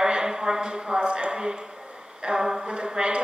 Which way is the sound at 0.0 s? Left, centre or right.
Right.